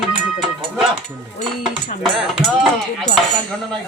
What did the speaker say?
ওই সামনে। 4 ঘন্টা নাই।